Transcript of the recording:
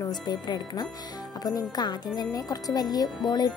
News paper എടുക്കണം. അപ്പോൾ നിങ്ങൾക്ക് ആദ്യം തന്നെ കുറച്ച് വലിയ ബോൾ.